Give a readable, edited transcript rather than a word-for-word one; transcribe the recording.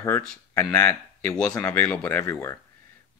Hertz and it wasn't available everywhere.